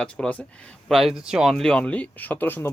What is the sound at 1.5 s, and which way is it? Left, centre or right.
Speech, centre.